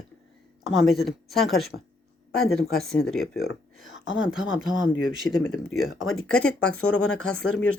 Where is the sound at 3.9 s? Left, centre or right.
Left.